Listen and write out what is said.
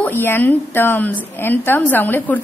N terms. N terms அவங்களே.